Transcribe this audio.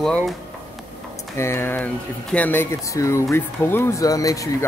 Below. And if you can't make it to Reefapalooza, make sure you